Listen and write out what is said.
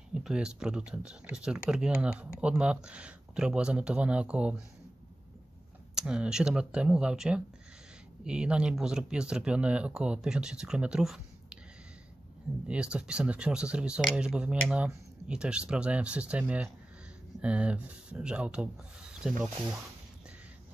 I tu jest producent. To jest oryginalna odma, która była zamontowana około 7 lat temu w aucie i na niej jest zrobione około 50 tysięcy kilometrów. Jest to wpisane w książce serwisowej, że była wymieniana, i też sprawdzałem w systemie, że auto w tym roku.